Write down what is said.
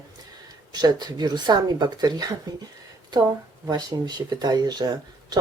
Przed wirusami, bakteriami, to właśnie mi się wydaje, że